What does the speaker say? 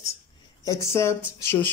Except social.